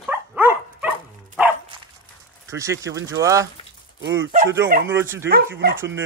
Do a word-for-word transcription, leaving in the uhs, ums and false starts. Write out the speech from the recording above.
둘씩 기분 좋아? 어, 사장 오늘 아침 되게 기분이 좋네.